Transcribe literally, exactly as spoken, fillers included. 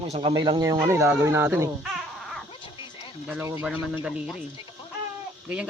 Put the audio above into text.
Isang kamay lang niya yung ano, eh, gagawin natin eh. Oo. Dalawa ba naman ng daliri eh. Ganyan.